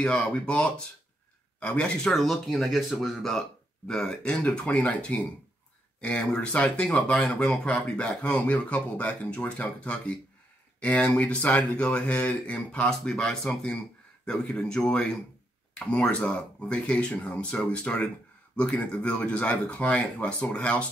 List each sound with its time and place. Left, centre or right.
0.0 s speech: centre
2.1 s speech: centre